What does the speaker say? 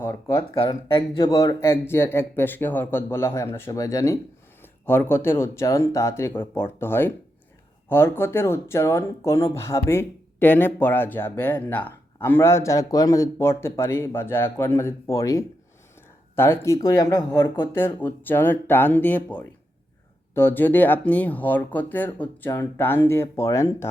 হরকত, কারণ এক জবর এক জের এক পেশকে হরকত বলা হয়, আমরা সবাই জানি। হরকতের উচ্চারণ তাড়াতাড়ি করে পড়তে হয়। হরকতের উচ্চারণ কোনোভাবে টেনে পড়া যাবে না। আমরা যারা কোরআন মাজিদ পড়তে পারি বা যারা কোরআন মাজিদ পড়ি তারা কি করি, আমরা হরকতের উচ্চারণের টান দিয়ে পড়ি। তো যদি আপনি হরকতের উচ্চারণ টান দিয়ে পড়েন।